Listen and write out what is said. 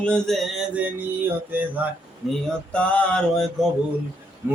যে যে নিয়তে যায় নিয়ত তার হয় কবুল।